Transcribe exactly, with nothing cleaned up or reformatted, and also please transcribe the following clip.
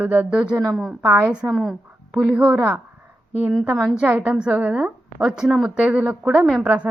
దద్దోజనము, పాయసము, పులిహోర, ఎంత మంచి ఐటమ్స్ కదా. వచ్చిన ముత్తైదులకు కూడా మేము ప్రసాదం.